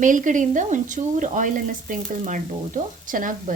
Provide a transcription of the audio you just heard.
ಮೇಲ್ಗಡೆಯಿಂದ ಒಂಚೂರು ಆಯಿಲನ್ನು ಸ್ಪ್ರಿಂಕಲ್ ಮಾಡ್ಬೋದು, ಚೆನ್ನಾಗಿ.